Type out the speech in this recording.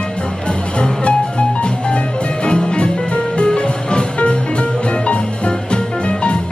(no speech)